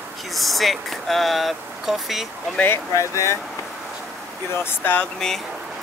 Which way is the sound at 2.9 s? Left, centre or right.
Left.